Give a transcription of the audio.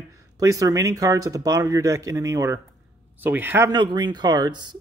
Place the remaining cards at the bottom of your deck in any order. So we have no green cards.